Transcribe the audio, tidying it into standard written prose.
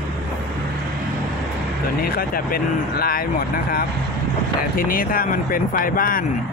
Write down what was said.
ตัวนี้ก็จะเป็นลายหมดนะครับ แต่ทีนี้ถ้ามันเป็นไฟบ้าน